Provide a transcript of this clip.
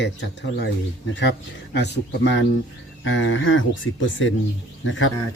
จัดเท่าไหร่นะครับสุกประมาณ50-60%นะครับ